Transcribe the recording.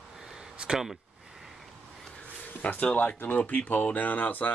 It's coming. I still like the little peephole down outside.